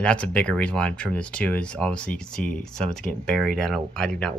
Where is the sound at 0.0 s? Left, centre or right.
Centre.